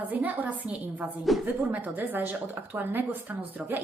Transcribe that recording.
Inwazyjne oraz nieinwazyjne. Wybór metody zależy od aktualnego stanu zdrowia.